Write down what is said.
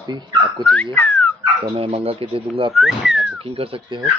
आपको चाहिए तो मैं मंगा के दे दूंगा आपको, आप बुकिंग कर सकते हो।